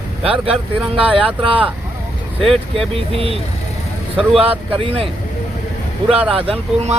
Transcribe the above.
ઘર ઘર તિરંગા યાત્રા શેઠ કેબીથી શરૂઆત કરીને પૂરા રાધનપુરમાં.